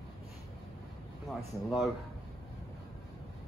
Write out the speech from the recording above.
Nice and low.